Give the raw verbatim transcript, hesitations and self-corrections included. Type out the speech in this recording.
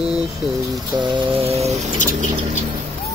सेविका.